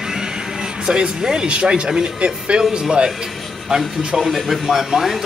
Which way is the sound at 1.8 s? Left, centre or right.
Centre.